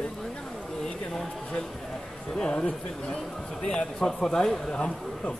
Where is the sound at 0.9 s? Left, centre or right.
Centre.